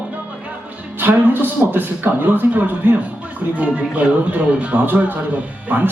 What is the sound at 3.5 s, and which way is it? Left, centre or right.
Speech, centre.